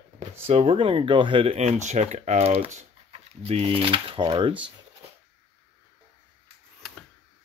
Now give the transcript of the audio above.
So we're going to go ahead and check out the cards.